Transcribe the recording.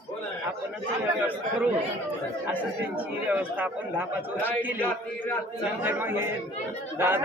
आपणच व्यवस्था करू असं त्यांची व्यवस्था आपण 10-5 वर्ष केली. नंतर मग हे 10.